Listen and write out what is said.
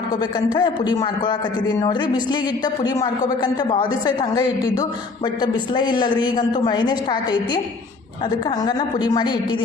ಮಾಡ್ಕೋಬೇಕಂತ ಪುಡಿ ಮಾಡ್ಕೊಳಕತ್ತಿದ್ದೀನಿ ನೋಡ್ರಿ. ಬಿಸಿಲಿಗಿಟ್ಟ ಪುಡಿ ಮಾಡ್ಕೋಬೇಕಂತ ಭಾಳ ದಿವಸ ಆಯ್ತು ಹಂಗೆ ಇಟ್ಟಿದ್ದು, ಬಟ್ ಬಿಸಿಲೇ ಇಲ್ಲಲ್ರಿ, ಈಗಂತೂ ಮಳೆನೇ ಸ್ಟಾರ್ಟ್ ಐತಿ. ಅದಕ್ಕೆ ಹಂಗನ ಪುಡಿ ಮಾಡಿ ಇಟ್ಟಿದ್ದೀನಿ.